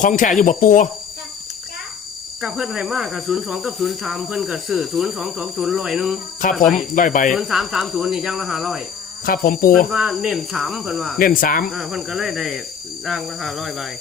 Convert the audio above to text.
ของแท้อยู่บ่ปู กับเพิ่นให้มากกับ02กับ03เพิ่นก็ซื้อ0220 100 ครับผม100ใบ 0330นี่อย่างละ500 ครับผมปู เพิ่นว่าเน้น3เพิ่นว่า เน้นสาม เพิ่นก็เลยได้นางละ500ใบ